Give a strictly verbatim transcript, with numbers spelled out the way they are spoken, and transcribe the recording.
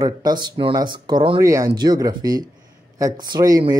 A test known as coronary angiography, X-ray image.